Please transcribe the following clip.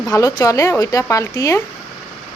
ভালো চলে ওইটা পাল্টিয়ে।